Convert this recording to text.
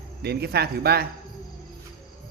Đến cái pha thứ ba.